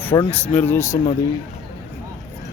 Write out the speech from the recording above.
Friends, మీరు చూస్తున్నది.